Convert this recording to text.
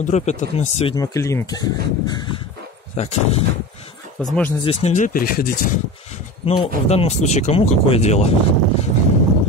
Дробь это относится, видимо, к Ильинке. Так, возможно, здесь нельзя переходить. Но в данном случае кому какое дело.